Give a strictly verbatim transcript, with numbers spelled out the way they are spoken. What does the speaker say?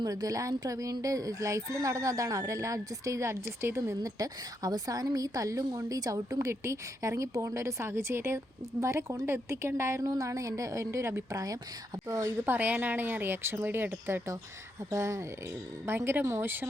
Mridula and പ്രവീണിന്റെ ലൈഫിൽ നടന്ന അതാണ്. അവരെല്ലാം അഡ്ജസ്റ്റ് ചെയ്ത് അഡ്ജസ്റ്റ് ചെയ്ത് നിന്നിട്ട് അവസാനം ഈ തല്ലും കൊണ്ട് ഈ ചവിട്ടും കിട്ടി ഇറങ്ങി പോകേണ്ട ഒരു സാഹചര്യം വരെ കൊണ്ടെത്തിക്കണ്ടായിരുന്നു എന്നാണ് എന്റെ എന്റെ ഒരു അഭിപ്രായം. അപ്പോൾ ഇത് പറയാനാണ് ഞാൻ റിയാക്ഷൻ വീഡിയോ എടുത്തത് കേട്ടോ. അപ്പോൾ ഭയങ്കര മോശം.